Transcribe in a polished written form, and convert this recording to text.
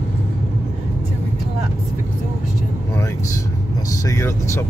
Till we collapse of exhaustion. Right, I'll see you at the top.